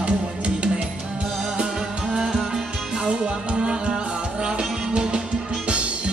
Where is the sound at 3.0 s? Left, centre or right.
Right.